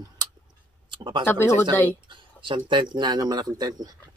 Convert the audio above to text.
Tabi Papasok kami sa huday. isang tent na, ano, malaking tent.